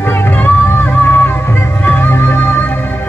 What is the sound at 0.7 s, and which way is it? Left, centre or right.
Music, left.